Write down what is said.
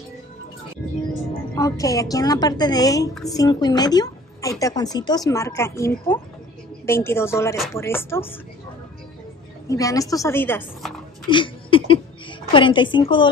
Ok, aquí en la parte de 5 y medio hay taconcitos marca Impo, $22 por estos. Y vean estos Adidas, $45.